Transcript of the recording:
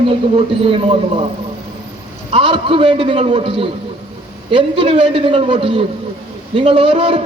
നിങ്ങൾക്ക് വോട്ട് ചെയ്യണമെന്നുള്ളതാണ്. ആർക്കു വേണ്ടി നിങ്ങൾ വോട്ട് ചെയ്യും? എന്തിനു വേണ്ടി നിങ്ങൾ വോട്ട് ചെയ്യും? നിങ്ങൾ ഓരോരുത്തരും.